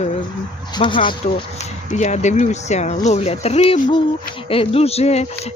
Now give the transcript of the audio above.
Багато, я дивлюся, ловлять рибу, дуже.